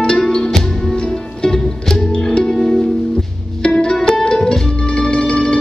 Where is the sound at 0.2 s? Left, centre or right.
Centre.